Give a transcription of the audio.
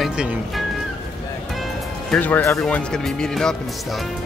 Here's where everyone's going to be meeting up and stuff.